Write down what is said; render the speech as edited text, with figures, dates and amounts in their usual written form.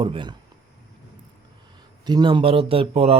করবেন। 3 নম্বর অধ্যায় পড়ার।